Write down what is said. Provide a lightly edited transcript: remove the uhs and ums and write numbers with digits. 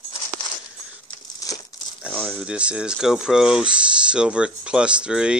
I don't know who this is. GoPro Silver Plus 3.